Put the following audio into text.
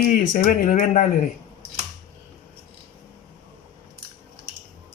ที่7-Eleven ได้เลย